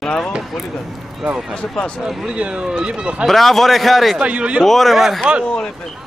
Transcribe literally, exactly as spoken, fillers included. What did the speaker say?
Μπράβο, πολύ καλό. Μπράβο, Χάρη. Σε πάσα. Μπράβο ρε Χάρη. Ωρε μα.